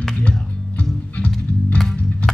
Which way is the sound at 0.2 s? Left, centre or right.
Left.